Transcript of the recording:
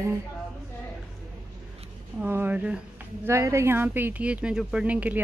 और ज़ाहिर है यहाँ पे ETH में जो पढ़ने के लिए।